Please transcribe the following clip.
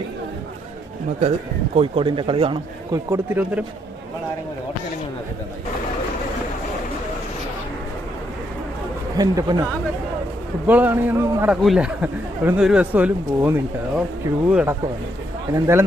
നമുക്കത് കോഴിക്കോടിന്റെ കളി കാണാം. കോഴിക്കോട് തിരുവനന്തപുരം. എന്റെ പൊന്നോ, ഫുട്ബോൾ ആണെങ്കിൽ നടക്കൂല. ഇവിടുന്ന് ഒരു ബസ് പോലും പോകുന്നില്ല. ക്യൂ കിടക്കുവാണ്. പിന്നെ എന്തായാലും.